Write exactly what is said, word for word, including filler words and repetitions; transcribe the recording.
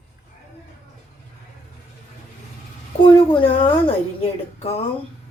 കുനുകുനാന്നരിഞ്ഞെടുക്കാം.